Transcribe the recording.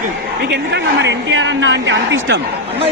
మీకు ఎందుకన్నా మరి ఎన్టీఆర్ అన్న అంటే అంత ఇష్టం? అన్న.